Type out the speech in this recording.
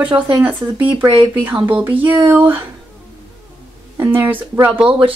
Thing that says be brave, be humble, be you. And there's Rubble, which